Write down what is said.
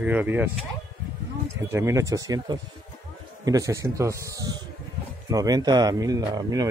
Díaz entre 1890 a 1900.